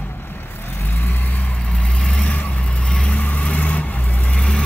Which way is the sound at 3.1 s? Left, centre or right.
Left.